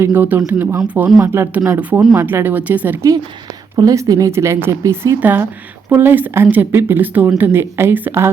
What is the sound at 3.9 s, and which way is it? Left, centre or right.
A woman's voice, right.